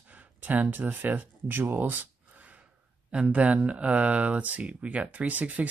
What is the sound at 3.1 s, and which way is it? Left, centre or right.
Speech, right.